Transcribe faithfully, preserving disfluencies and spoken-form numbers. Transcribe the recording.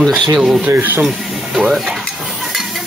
The seal will do some work.